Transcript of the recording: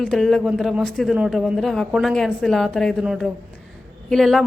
ತೆಳ್ಳಗೆ ಒಂಥರ ಮಸ್ತ್ ಇದು ನೋಡ್ರಿ. ಅಂದ್ರೆ ಹಾಕೊಂಡಂಗೆ ಅನಿಸ್ತಿಲ್ಲ, ಆ ಥರ ಇದು ನೋಡ್ರಿ. ಇಲ್ಲೆಲ್ಲ.